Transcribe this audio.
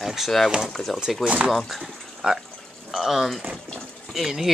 Actually, I won't because that'll take way too long. Alright. In here.